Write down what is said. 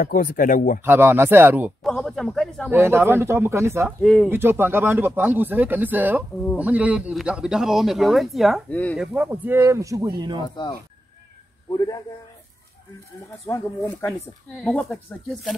Kosi kalawa. Khaba Nyasaye aruo. Wakhabotsia mukanisa ama? Ndaba ndicha mukanisa, ndicha opanga abandu bapangusekho ekanisa eyo. Omanyire bidakha bawome khandi. Yewe tsia, efwe khutsye mushughuli ino. Sawa. Ololanga mukhasi wange wo mukanisa. Makhuwa kachisa chesi kano.